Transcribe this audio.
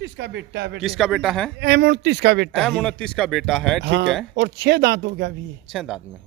का बेटा है। किसका बेटा है? M29 का बेटा। M29 का बेटा है, ठीक है। और 6 दांत हो गया अभी। 6 दांत में।